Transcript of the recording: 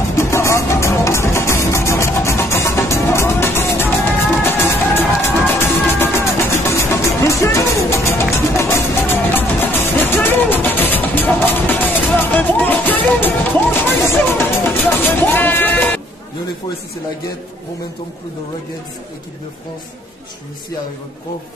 Yo les fois, ici c'est la Guette, Momentum Crew de Ruggeds, équipe de France. Je suis ici avec votre prof.